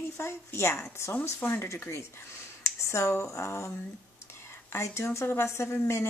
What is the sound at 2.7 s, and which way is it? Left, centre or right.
Speech, left.